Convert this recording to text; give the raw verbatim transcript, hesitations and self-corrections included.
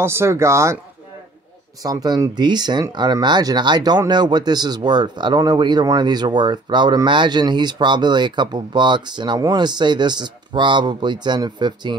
Also got something decent, I'd imagine. I don't know what this is worth. I don't know what either one of these are worth, but I would imagine he's probably a couple bucks, and I want to say this is probably ten to fifteen.